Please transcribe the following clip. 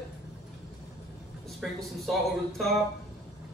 Sprinkle some salt over the top.